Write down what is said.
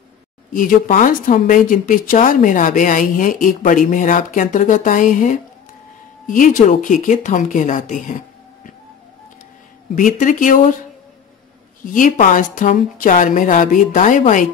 ये जो 5 थंब हैं जिन पे 4 मेहराबें आई हैं, एक बड़ी मेहराब के अंतर्गत आए हैं, ये झरोखे के थंब कहलाते हैं। भीतर की ओर ये 5 थंब, 4 मेहराबें दाएं बाएं।